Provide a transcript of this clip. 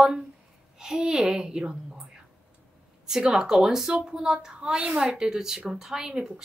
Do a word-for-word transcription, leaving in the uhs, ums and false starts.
해에 이러는 거예요. 지금 아까 once upon a time 할 때도 지금 time이.